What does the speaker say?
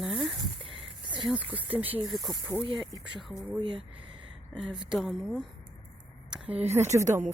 W związku z tym się je wykopuje i przechowuje w domu. Znaczy w domu.